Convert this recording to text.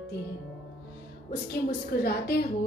है। उसके मुस्कुराते होंठ।